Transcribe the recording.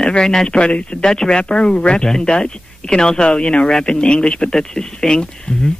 A very nice project. It's a Dutch rapper who raps in Dutch. He can also rap in English, but that's his thing.